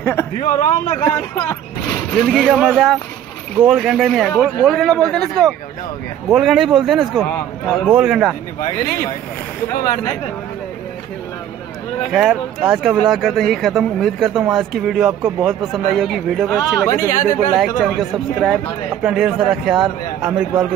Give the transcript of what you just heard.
जिंदगी का मजा गोल गंडे में है। गोल गंडा बोलते हैं ना इसको, गोल गंडा ही बोलते हैं ना इसको। हाँ, गोल गंडा। खैर आज का व्लॉग करते हैं यही ख़त्म। उम्मीद करता हूँ आज की वीडियो आपको बहुत पसंद आई होगी। वीडियो को अच्छी लगे तो वीडियो को लाइक, चैनल को सब्सक्राइब। अपना ढेर सारा ख्याल आमिर इकबाल को।